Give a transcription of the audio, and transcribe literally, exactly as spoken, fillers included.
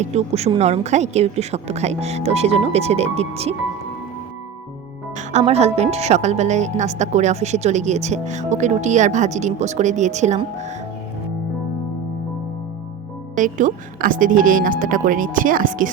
একটু কুসুম নরম খায়, কেউ একটু শক্ত খায়, তো সেজন্য বেছে দিচ্ছি। আমার হাজব্যান্ড সকালবেলায় নাস্তা করে অফিসে চলে গিয়েছে। ওকে রুটি আর ভাজি ডিম পোস্ট করে দিয়েছিলাম। একটু আস্তে ধীরে এই নাস্তাটা করে নিচ্ছে। আজকে।